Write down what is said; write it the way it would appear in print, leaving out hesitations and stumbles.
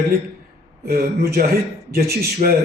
Mücahit geçiş ve